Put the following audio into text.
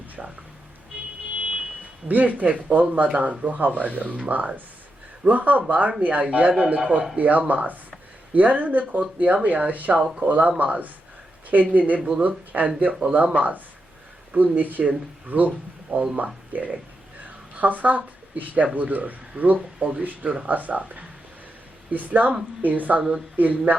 Olacak. Bir tek olmadan ruha varılmaz. Ruha varmayan yarını kodlayamaz. Yarını kodlayamayan şavk olamaz. Kendini bulup kendi olamaz. Bunun için ruh olmak gerek. Hasat işte budur. Ruh oluştur hasat. İslam insanın ilme